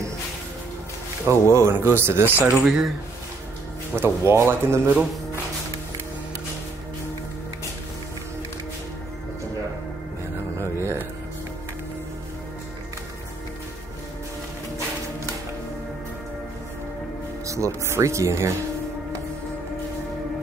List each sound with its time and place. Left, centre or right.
1.2 s speech: right
2.2 s speech: left
2.5 s speech: centre
3.9 s speech: right
10.6 s music: right
17.5 s music: right